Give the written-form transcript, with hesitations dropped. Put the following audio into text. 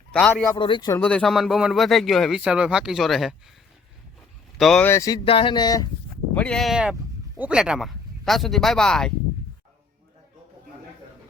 તારી આપણો રિક્ષો ને બધો સામાન બમાન બધાઈ ગયો છે. વિશાલભાઈ ફાંકી ચોરે છે. તો હવે સીધા છે ને મળીએ ઉપલેટામાં. ત્યાં સુધી બાય બાય.